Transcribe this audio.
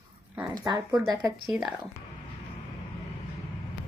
হ্যাঁ, তারপর দেখাচ্ছি, দাঁড়াও।